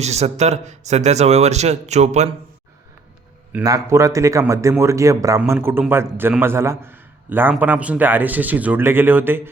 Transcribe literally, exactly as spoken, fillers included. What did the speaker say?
सत्तर, सध्याचं वयवर्ष चोपन्न. नागपुरातील एका मध्यमवर्गीय ब्राह्मण कुटुंबात जन्म झाला. लहानपणापासून ते आर एस एसशी जोडले गेले होते.